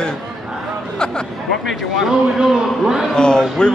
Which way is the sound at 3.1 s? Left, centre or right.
Centre.